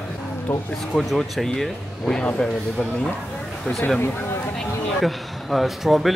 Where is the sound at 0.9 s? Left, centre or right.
Centre.